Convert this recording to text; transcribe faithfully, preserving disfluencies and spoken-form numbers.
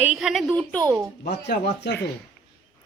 এইখানে দুটো। বাচ্চা বাচ্চা তো।